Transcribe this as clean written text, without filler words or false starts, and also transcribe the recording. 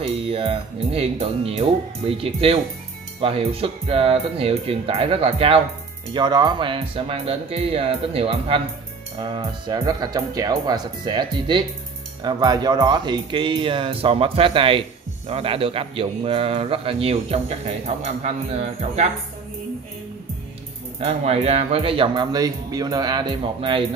Thì những hiện tượng nhiễu bị triệt tiêu và hiệu suất tín hiệu truyền tải rất là cao, do đó mà sẽ mang đến cái tín hiệu âm thanh sẽ rất là trong trẻo và sạch sẽ chi tiết. Và do đó thì cái sò MOSFET này nó đã được áp dụng rất là nhiều trong các hệ thống âm thanh cao cấp. Ngoài ra với cái dòng âm ly Pioneer AD1 này.